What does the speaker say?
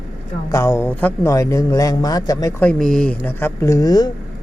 เก่า เก่าสักหน่อยหนึ่งแรงม้าจะไม่ค่อยมีนะครับ หรือ